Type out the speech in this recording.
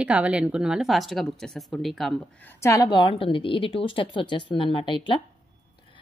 కావాలి అనుకున్న వాళ్ళు ఫాస్ట్గా బుక్ చేసేసుకోండి. ఈ కాంబో చాలా బాగుంటుంది. ఇది 2 స్టెప్స్ వచ్చేస్తుంది అనమాట ఇట్లా.